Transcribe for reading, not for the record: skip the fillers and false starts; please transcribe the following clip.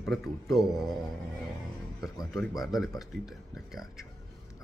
Soprattutto per quanto riguarda le partite del calcio.